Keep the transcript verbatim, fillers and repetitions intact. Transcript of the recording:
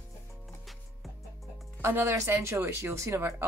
Another essential which you'll have seen of our,